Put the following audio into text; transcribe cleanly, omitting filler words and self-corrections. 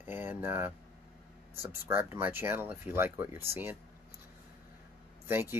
And subscribe to my channel if you like what you're seeing. Thank you.